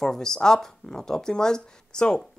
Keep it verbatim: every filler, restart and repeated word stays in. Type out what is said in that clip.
For this app, not optimized. So.